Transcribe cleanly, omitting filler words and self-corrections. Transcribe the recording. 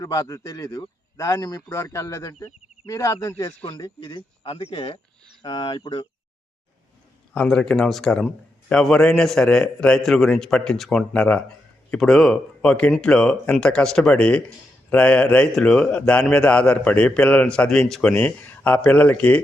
బాధలు తెలీదు. ధాన్యం ఇప్పటి వరకు వెళ్ళలేదంటే మీరే అర్థం చేసుకోండి ఇది. అందుకే ఇప్పుడు అందరికీ నమస్కారం. ఎవరైనా సరే రైతుల గురించి పట్టించుకుంటున్నారా? ఇప్పుడు ఒక ఇంట్లో ఎంత కష్టపడి రైతులు దాని మీద ఆధారపడి పిల్లల్ని చదివించుకొని ఆ పిల్లలకి.